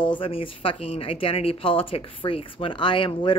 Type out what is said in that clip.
And these fucking identity politic freaks when I am literally